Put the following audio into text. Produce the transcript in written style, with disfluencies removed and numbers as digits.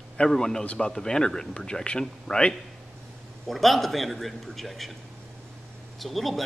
Everyone knows about the Van der Grinten projection, right? What about the Van der Grinten projection? It's a little